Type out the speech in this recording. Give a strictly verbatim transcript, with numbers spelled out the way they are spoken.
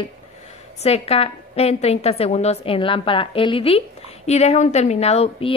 Seca en treinta segundos en lámpara L E D y deja un terminado bien.